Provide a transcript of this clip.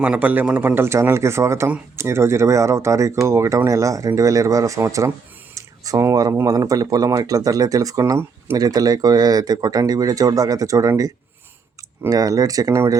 మనపల్లి మన పంటల ఛానల్కి స్వాగతం. ఈరోజు 26వ తారీఖు 1వ నెల 2026 సంవత్సరం సోమవారము మదనపల్లి పూల మార్కెట్ల ధరలే తెలుసుకున్నాం. మీరైతే లైక్ అయితే కొట్టండి, వీడియో చివరి దాకా అయితే చూడండి. ఇంకా లేట్ చేయకుండా వీడియో.